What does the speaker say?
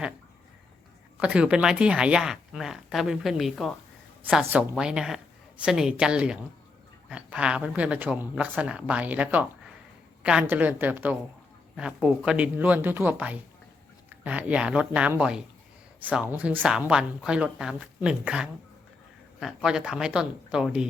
ก็ถือเป็นไม้ที่หายากนะถ้าเพื่อนๆมีก็สะสมไว้นะฮะเสน่ห์จันเหลือง นะพาเพื่อนๆมาชมลักษณะใบแล้วก็ การเจริญเติบโตนะฮะปลูกก็ดินร่วนทั่วๆไป นะฮะอย่ารดน้ำบ่อย 2-3 วันค่อยรดน้ำ1 ครั้ง นะก็จะทำให้ต้นโตดี